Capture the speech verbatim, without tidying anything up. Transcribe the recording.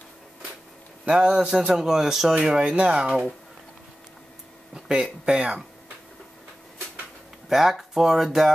Now, since I'm going to show you right now, bam. Back, forward, down.